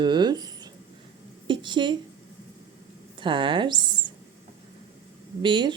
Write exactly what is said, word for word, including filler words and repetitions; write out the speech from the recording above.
Düz, iki ters, bir.